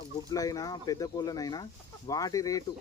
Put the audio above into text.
గుడ్లైనా పెద్ద కోళ్ళనైనా వాటి రేటు.